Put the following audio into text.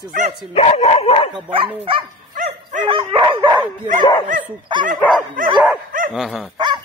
Обязательно кабану. Первый барсук, тройка. Ага.